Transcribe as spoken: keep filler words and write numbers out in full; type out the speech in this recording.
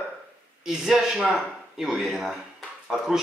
Изящно и уверенно. Откручиваем.